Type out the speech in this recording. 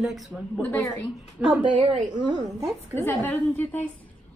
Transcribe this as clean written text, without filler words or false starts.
Next one. The berry. Oh, berry. That's good. Is that better than toothpaste?